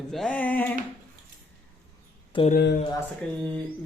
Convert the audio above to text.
तर असं काही.